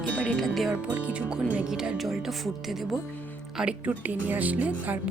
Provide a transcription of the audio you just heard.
এবার এটা দেওয়ার পর কিছুক্ষণ ম্যাগিটার জলটা ফুটতে দেবো, আর একটু টেনে আসলে তারপর।